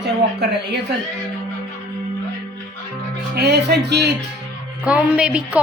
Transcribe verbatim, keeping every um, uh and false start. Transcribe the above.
Walk करायला ये, चल. ए संचित. Come baby.